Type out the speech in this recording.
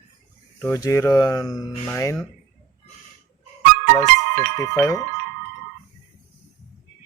209 plus 55.